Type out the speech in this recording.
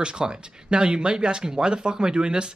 First client. Now you might be asking, why the fuck am I doing this?